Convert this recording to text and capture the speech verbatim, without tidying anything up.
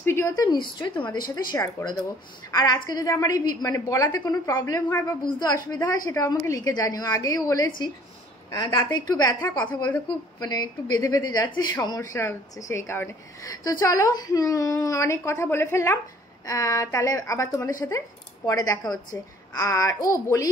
ভিডিওতে নিশ্চয়ই তোমাদের সাথে শেয়ার করে দেবো। আর আজকে যদি আমার এই মানে বলাতে কোনো প্রবলেম হয় বা বুঝতে অসুবিধা হয়, সেটাও আমাকে লিখে জানিও। আগেই বলেছি দাঁতে একটু ব্যথা, কথা বলতে খুব মানে একটু বেঁধে বেঁধে যাচ্ছে, সমস্যা হচ্ছে সেই কারণে। তো চলো অনেক কথা বলে ফেললাম, তাহলে আবার তোমাদের সাথে পরে দেখা হচ্ছে। আর ও বলি।